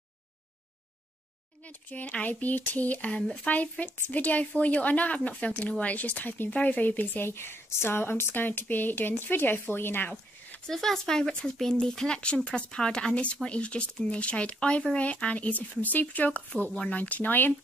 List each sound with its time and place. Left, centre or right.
1.6 s speech: left
7.2 s speech: left
10.7 s speech: centre; by 17.6 s left